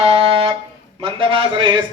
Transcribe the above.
మందవాసరే.